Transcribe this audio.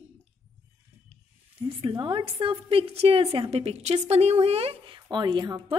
There's lots of pictures. यहाँ पे pictures बने हुए हैं और यहाँ पर।